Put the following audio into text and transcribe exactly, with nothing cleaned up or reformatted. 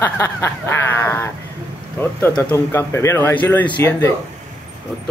Toto, Toto es un campeón. Míralo, ahí sí lo enciende. Toto.